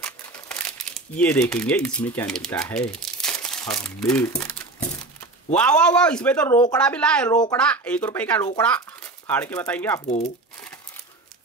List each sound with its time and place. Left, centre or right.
0.5 s speech: centre
10.0 s speech: centre